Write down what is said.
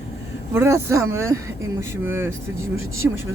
Wracamy i stwierdziliśmy, że dzisiaj musimy.